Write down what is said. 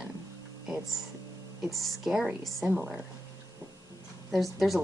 It's scary similar. There's a